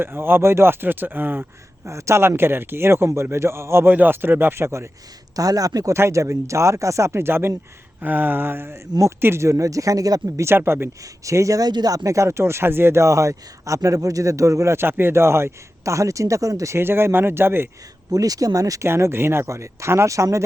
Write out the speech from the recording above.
অবৈধ অস্ত্র চালান করে আর কি, এরকম বলবে যে অবৈধ অস্ত্রের ব্যবসা করে। তাহলে আপনি কোথায় যাবেন? যার কাছে আপনি যাবেন মুক্তির জন্য, যেখানে গেলে আপনি বিচার পাবেন, সেই জায়গায় যদি আপনাকে আরও চোর সাজিয়ে দেওয়া হয়, আপনার উপর যদি দোষগুলো চাপিয়ে দেওয়া হয়, তাহলে চিন্তা করুন তো সেই জায়গায় মানুষ যাবে? পুলিশকে মানুষ কেন ঘৃণা করে? থানার সামনে।